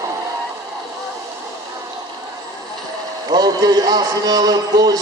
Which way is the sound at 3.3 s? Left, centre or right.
Right.